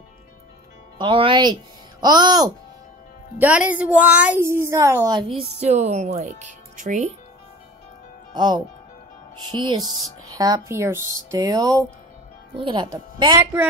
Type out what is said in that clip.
Alright. Oh! That is why he's not alive. He's still awake. Tree? Oh. She is happier still. Look at that. The background.